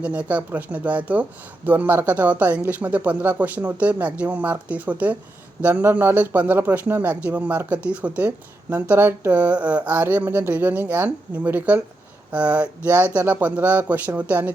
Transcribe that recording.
म्हणजे एका प्रश्न जो आहे तो 2 मार्काचा होता. इंग्लिशमध्ये 15 क्वेश्चन होते, मॅक्झिमम मार्क 30 होते. जनरल नॉलेज 15 प्रश्न, मॅक्झिमम मार्क 30 होते. नंतर आहे RA म्हणजे reasoning and numerical जे आहे त्याला 15 क्वेश्चन होते आणि.